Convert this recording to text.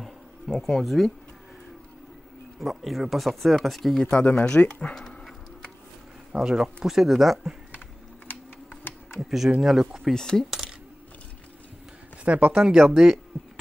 Mon conduit. Bon, il ne veut pas sortir parce qu'il est endommagé. Alors, je vais le repousser dedans. Et puis, je vais venir le couper ici. C'est important de garder